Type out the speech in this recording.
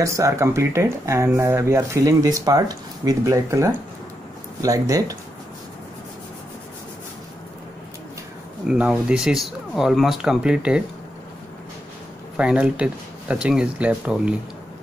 Are completed, and we are filling this part with black color like that. Now this is almost completed, final touching is left only.